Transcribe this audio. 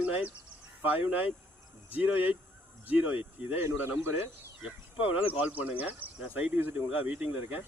59590808 இதே என்னோட நம்பரு. எப்போ வேணாலும் கால் பண்ணுங்கள். நான் சைட் விசிட் உங்களுக்காக வெயிட்டிங்கில் இருக்கேன்.